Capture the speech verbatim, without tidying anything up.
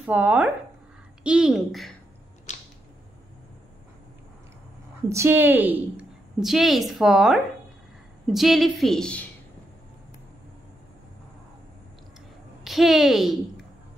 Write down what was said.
For ink. J. J is for jellyfish. K.